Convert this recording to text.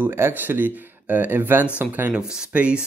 Actually invent some kind of space.